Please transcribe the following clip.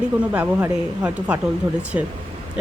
কোনো ব্যবহারে হয়তো ফাটল ধরেছে।